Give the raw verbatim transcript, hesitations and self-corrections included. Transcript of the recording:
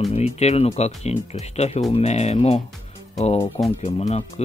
抜いてるのか、きちんとした表明も根拠もなく。